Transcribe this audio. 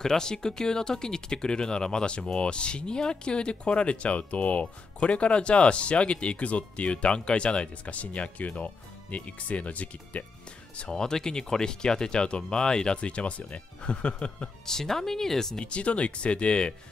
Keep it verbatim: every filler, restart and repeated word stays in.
クラシック級の時に来てくれるならまだしも、シニア級で来られちゃうと、これからじゃあ仕上げていくぞっていう段階じゃないですか、シニア級の、ね、育成の時期って。その時にこれ引き当てちゃうと、まあイラついちゃいますよね。ちなみにですね、一度の育成で